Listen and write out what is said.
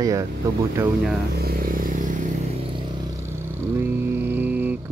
Ya, tumbuh daunnya. Ini.